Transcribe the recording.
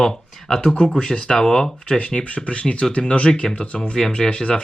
O, a tu kuku się stało wcześniej przy prysznicu tym nożykiem, to co mówiłem, że ja się zawsze